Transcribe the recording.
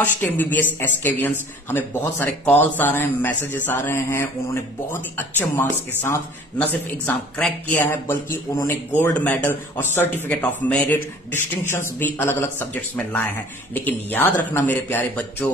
First MBBS एसकेवियंस, हमें बहुत सारे कॉल्स आ रहे हैं, मैसेजेस आ रहे हैं। उन्होंने बहुत ही अच्छे मार्क्स के साथ न सिर्फ एग्जाम क्रैक किया है बल्कि उन्होंने गोल्ड मेडल और certificate of merit distinctions भी अलग अलग सब्जेक्ट्स में लाए हैं। लेकिन याद रखना मेरे प्यारे बच्चों,